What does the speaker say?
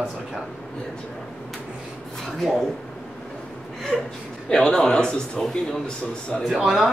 That's okay. Yeah, it's alright. Whoa. Yeah, well, no one else is talking. I'm just sort of sat here. I know.